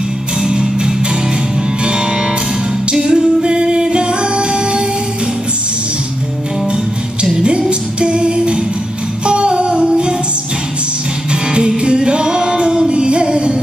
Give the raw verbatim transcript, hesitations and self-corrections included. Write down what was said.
Too many nights turn into day. Oh yes, yes, they could all only end.